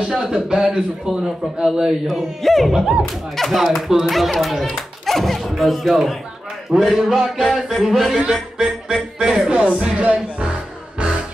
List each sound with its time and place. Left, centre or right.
0.0 s a man's voice: centre
2.4 s speech: centre
8.2 s a man's voice: centre